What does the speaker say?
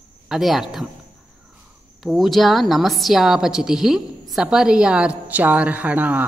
అదే అర్థం. పూజా నమస్యాపచితి సపర్యార్చార్హణా.